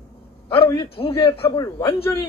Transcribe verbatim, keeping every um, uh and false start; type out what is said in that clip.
바로 이 두 개의 탑을 완전히.